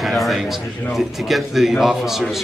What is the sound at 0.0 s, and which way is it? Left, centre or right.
A man's voice, centre.